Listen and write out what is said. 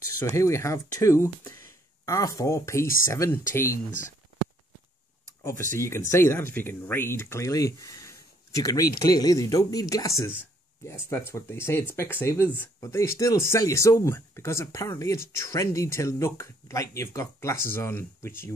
So here we have two R4P17s. Obviously you can see that if you can read clearly. If you can read clearly, you don't need glasses. Yes, that's what they say at Specsavers, but they still sell you some, because apparently it's trendy to look like you've got glasses on, which you